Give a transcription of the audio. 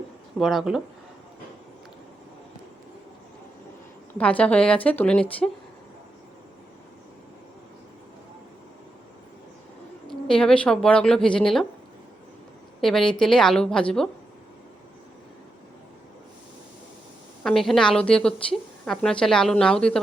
বড়াগুলো। ভাজা হয়ে গেছে, তুলে নিচ্ছি। এইভাবে সব বড়াগুলো ভেজে নিলাম। এবার এই তেলে আলু ভাজবো। আমি এখানে আলু দিয়ে করছি, আপনারা চাইলে আলু নাও দিতে।